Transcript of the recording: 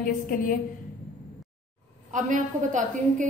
इसके लिए। अब मैं आपको बताती हूँ कि।